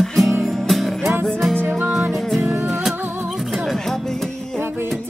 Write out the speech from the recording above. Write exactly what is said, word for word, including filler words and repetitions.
That's what you wanna do. Happy, happy.